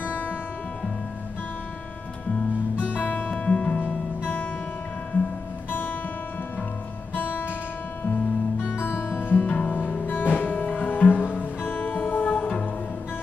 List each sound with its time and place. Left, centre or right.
2.8 s music: left
3.4 s music: left
7.2 s guitar: left
8.7 s music: left
9.3 s music: left